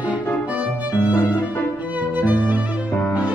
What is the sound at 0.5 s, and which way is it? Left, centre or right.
Music, right.